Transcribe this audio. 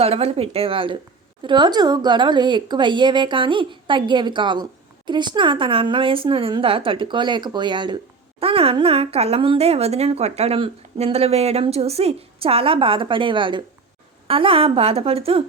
గొడవలు పెట్టేవాడు. రోజు గొడవలు ఎక్కువయ్యేవే కానీ తగ్గేవి కావు. కృష్ణ తన అన్న వేసిన నింద తట్టుకోలేకపోయాడు. తన అన్న కళ్ళ ముందే వదినను కొట్టడం, నిందలు వేయడం చూసి చాలా బాధపడేవాడు. అలా బాధపడుతూ.